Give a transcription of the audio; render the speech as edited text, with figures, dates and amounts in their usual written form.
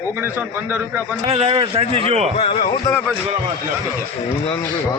1915 રૂપિયા 15. હવે હું તમે પછી ભલા માણસ.